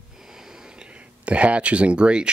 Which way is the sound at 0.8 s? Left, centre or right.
Right.